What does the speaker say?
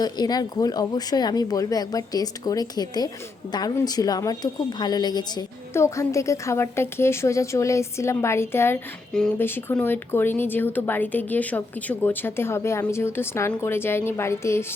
এনার ঘোল অবশ্যই আমি বলবো একবার টেস্ট করে খেতে, দারুণ ছিল, আমার তো খুব ভালো লেগেছে। তো ওখান থেকে খাবারটা খেয়ে সোজা চলে এসেছিলাম বাড়িতে, আর বেশিক্ষণ ওয়েট করিনি, যেহেতু বাড়িতে গিয়ে সব কিছু গোছাতে হবে। আমি যেহেতু স্নান করে যাইনি, বাড়িতে।